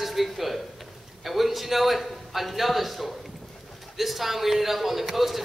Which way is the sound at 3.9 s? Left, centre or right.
Centre.